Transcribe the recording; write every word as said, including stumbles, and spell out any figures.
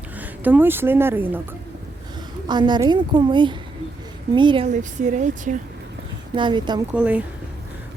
Тому йшли на ринок. А на ринку ми міряли всі речі, навіть там, коли.